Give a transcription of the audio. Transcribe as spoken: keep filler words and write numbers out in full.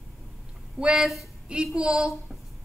with equal